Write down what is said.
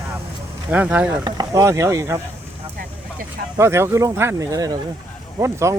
แล้วท้ายก็ต่อแถวอีกครับ ต่อแถวคือลงท่านนี่ก็ได้ดอก วนสอง